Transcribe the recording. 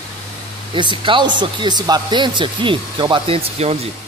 Esse calço aqui, esse batente aqui, que é o batente aqui onde